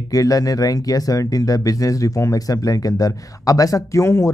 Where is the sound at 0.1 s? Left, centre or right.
Left.